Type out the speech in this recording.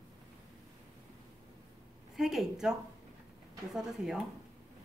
세 개 있죠? 그거 써주세요.